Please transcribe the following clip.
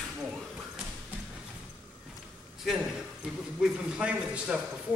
More. We've been playing with this stuff before.